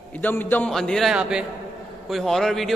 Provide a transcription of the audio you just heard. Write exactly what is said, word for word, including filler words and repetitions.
एकदम एकदम अंधेरा है यहाँ पे, कोई हॉरर वीडियो।